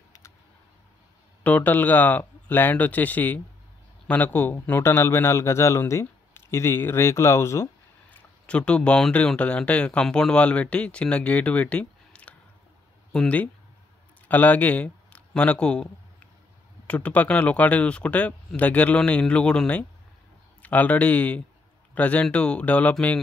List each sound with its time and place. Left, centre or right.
1.4 s a man's voice: left
8.1 s a sound: centre
9.4 s speech: centre
14.2 s speech: left